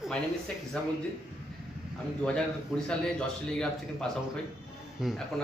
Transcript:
My name is Sheikh Hisamuddin. আমি 2020 সালে জজ টেলিগ্রাফ থেকে পাস আউট হই। এখন।